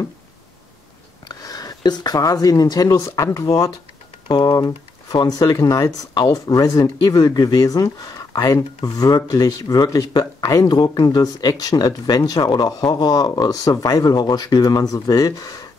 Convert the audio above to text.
Ist quasi Nintendos Antwort von Silicon Knights auf Resident Evil gewesen. Ein wirklich, wirklich beeindruckendes Action-Adventure oder Horror, Survival-Horror-Spiel, wenn man so will.